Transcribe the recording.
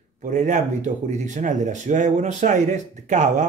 Por el ámbito jurisdiccional de la Ciudad de Buenos Aires, CABA,